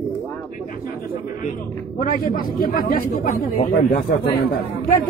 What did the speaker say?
Ora iki pas, iki pas, iki pas. Pokoke ndas aja ngantek. Ben.